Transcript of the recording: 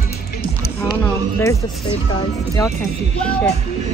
I don't know. There's the stage, guys. Y'all can't see shit.